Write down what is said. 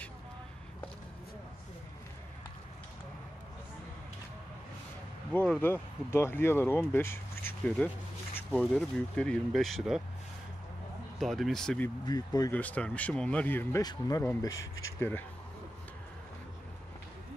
Bu arada bu dahliyalar 15, küçükleri, küçük boyları, büyükleri 25 lira. Daha demin size bir büyük boy göstermiştim. Onlar 25, bunlar 15 küçükleri.